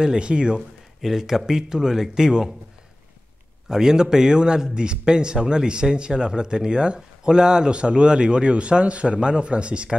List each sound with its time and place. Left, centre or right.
0.0 s a man's voice: centre
0.6 s a man's voice: centre
3.6 s a man's voice: centre